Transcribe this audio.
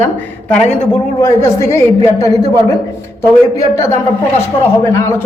তারা কিন্তু বুলবুল ভাইয়ের কাছ থেকে এই পেয়ারটা নিতে পারবেন। তবে এই পেয়ারটা দামটা প্রকাশ করা হবে না, আলোচনা।